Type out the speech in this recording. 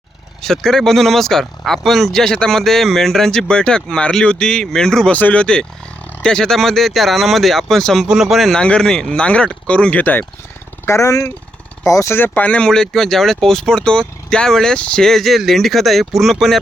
शेतकरी बंधू नमस्कार. आपण ज्या शेतामध्ये मेंढरांची बैठक मारली होती, मेंढरू बसवले होते, त्या शेतामध्ये, त्या रानामध्ये आपण संपूर्णपणे नांगरट करून घेत आहे. कारण पावसाच्या पाण्यामुळे किंवा ज्यावेळेस पाऊस पडतो त्यावेळेस हे जे लेंडी खत आहे हे पूर्णपणे.